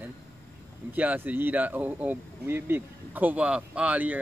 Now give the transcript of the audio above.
You can't see either how we big cover off all area.